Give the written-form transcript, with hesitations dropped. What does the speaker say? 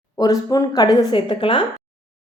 ஒரு ஸ்பூன் கடுகு சேர்த்துக்கலாம்.